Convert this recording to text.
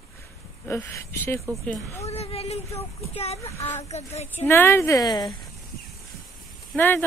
Öf, bir şey kokuyor. O da benim çok güzel bir arkadaşım. Nerede? Nerede?